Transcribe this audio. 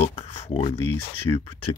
Look for these two particular.